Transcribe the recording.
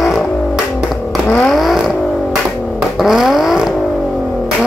(no speech)